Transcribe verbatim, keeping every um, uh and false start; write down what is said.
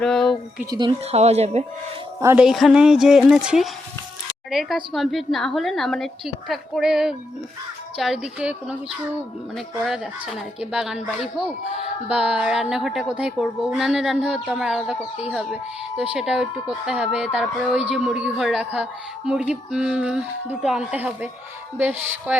কিছুদিন খাওয়া যাবে। আর এইখানে যে এনেছি, ঘরের কাজ কমপ্লিট না হলে না মানে ঠিকঠাক করে চারিদিকে কোনো কিছু মানে করা যাচ্ছে না আর কি। বাগান বাড়ি হোক বা রান্নাঘরটা কোথায় করব, উনানের রান্নাঘর তো আমার আলাদা করতেই হবে, তো সেটাও একটু করতে হবে। তারপরে ওই যে মুরগি ঘর রাখা, মুরগি দুটো আনতে হবে বেশ কয়েক।